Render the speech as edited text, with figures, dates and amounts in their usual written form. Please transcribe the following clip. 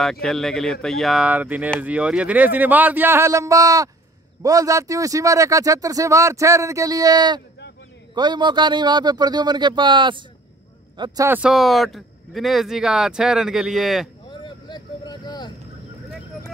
खेलने के लिए तैयार दिनेश जी, और ये दिनेश जी ने मार दिया है लंबा, बॉल जाती हुई सीमा रेखा क्षेत्र से बाहर 6 रन के लिए। कोई मौका नहीं वहां पे प्रद्युमन के पास। अच्छा शॉट दिनेश जी का 6 रन के लिए।